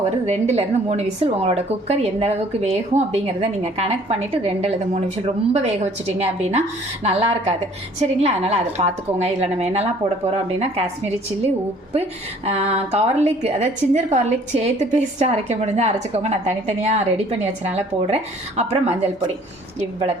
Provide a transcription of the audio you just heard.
ஒரு 2லேருந்து 3 விசில். உங்களோட குக்கர் எந்த அளவுக்கு வேகும் அப்படிங்கிறத நீங்கள் கனெக்ட் பண்ணிவிட்டு 2 அல்லது 3 விசில். ரொம்ப வேக வச்சுட்டீங்க அப்படின்னா நல்லா இருக்காது, சரிங்களா? அதனால் அதை பார்த்துக்கோங்க. இதில் நம்ம என்னெல்லாம் போட போகிறோம் அப்படின்னா காஷ்மீரி சில்லி, உப்பு, கார்லிக், அதாவது ஜிஞ்சர் கார்லிக் சேர்த்து பேஸ்ட்டாக அரைக்க முடிஞ்சால் அரைச்சிக்கோங்க. நான் தனித்தனியாக ரெடி பண்ணி வச்சனால போடுறேன். அப்புறம் மஞ்சள் பொடி. இவ்வளோ.